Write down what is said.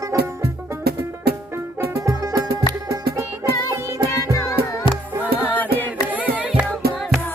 বিদায় যেন।